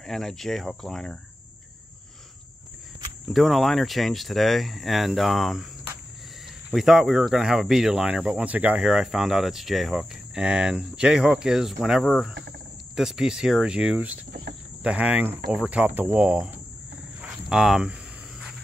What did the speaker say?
And a J-hook liner. I'm doing a liner change today, and we thought we were going to have a beaded liner, but once I got here, I found out it's J-hook. And J-hook is whenever this piece here is used to hang over top the wall.